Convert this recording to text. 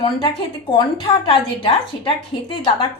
কণ্ঠাটা যেটা, সেটা খেতে দাদা।